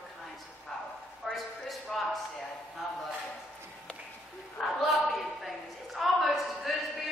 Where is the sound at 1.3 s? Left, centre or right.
Centre.